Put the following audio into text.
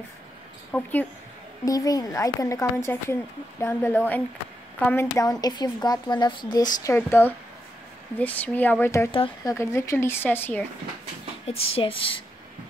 Hope you leave a like in the comment section down below and comment down if you've got one of this turtle, this 3-hour turtle. Look, it literally says here. It says.